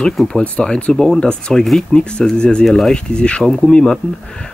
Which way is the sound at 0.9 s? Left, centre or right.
Centre.